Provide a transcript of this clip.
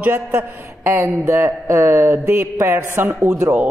And the person who draws.